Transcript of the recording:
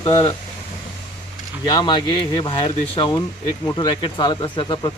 तर यामागे हे बाहेर देशाहून एक मोठं रॅकेट चालत असल्याचा.